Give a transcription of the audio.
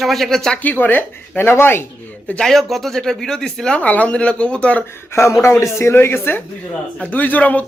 পাশাপাশি একটা চাকরি করে, তাই না ভাই? তো যাই হোক, গত যেটা ভিডিও দিচ্ছিলাম, আলহামদুলিল্লাহ কবুতর মোটামুটি সেল হয়ে গেছে। আর দুই জোড়া মতো।